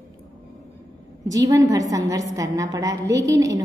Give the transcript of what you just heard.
जीवन भर संघर्ष करना पड़ा, लेकिन।